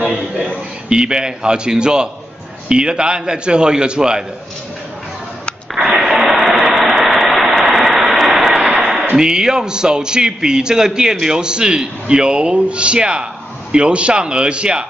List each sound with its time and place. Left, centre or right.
0.8 s a man's voice: centre
5.8 s engine: centre
7.7 s vehicle: centre
8.6 s a sound: centre
9.1 s a man's voice: centre